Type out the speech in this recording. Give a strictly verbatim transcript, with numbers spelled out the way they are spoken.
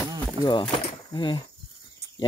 Yo. Eh.